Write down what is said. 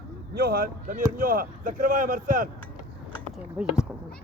В нього, Дамір, в нього. Закриваємо, Арсен. Я боюсь, когда.